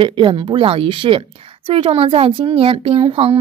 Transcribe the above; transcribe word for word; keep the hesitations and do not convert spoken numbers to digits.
忍不了一事。最终呢，在今年兵荒。